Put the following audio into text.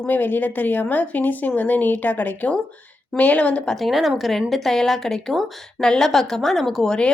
வெளியில் தெரியாமல் ஃபினிஷிங் வந்து நீட்டாக கிடைக்கும். மேலே வந்து பார்த்திங்கன்னா நமக்கு 2 தையலாக கிடைக்கும். நல்ல பக்கமாக நமக்கு ஒரே